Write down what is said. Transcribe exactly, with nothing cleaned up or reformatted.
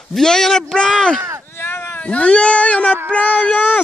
Viens, il y en a plein. Viens, il y en a plein, viens.